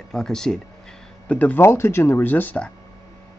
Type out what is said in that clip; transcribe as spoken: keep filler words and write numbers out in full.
Like I said. But the voltage in the resistor